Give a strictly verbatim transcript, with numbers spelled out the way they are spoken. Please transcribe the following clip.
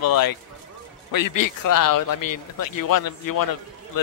But like, when you beat Cloud, I mean, like you want to you want to.